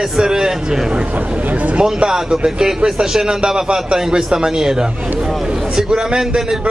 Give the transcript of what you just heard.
Essere montato, perché questa scena andava fatta in questa maniera. Sicuramente nel